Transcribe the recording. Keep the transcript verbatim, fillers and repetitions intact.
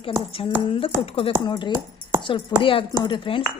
ಅಂದ್ರೆ ಚಂದ ಕುಟ್ಕೋಬೇಕು ನೋಡ್ರಿ. ಸ್ವಲ್ಪ ಪುಡಿ ಆಗುತ್ತೆ ನೋಡ್ರಿ ಫ್ರೆಂಡ್ಸ್.